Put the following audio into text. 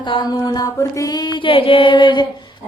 कामना पूर्ती जय जय जय.